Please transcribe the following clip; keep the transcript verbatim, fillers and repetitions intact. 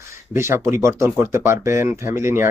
Visa পরিবর্তন করতে পারবেন, ফ্যামিলি নিয়ে।